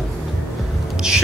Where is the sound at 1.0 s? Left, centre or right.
Centre.